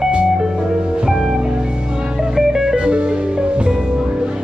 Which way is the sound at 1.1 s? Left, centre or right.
Centre.